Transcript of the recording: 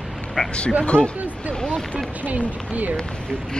That's super cool. How does the auto change gear?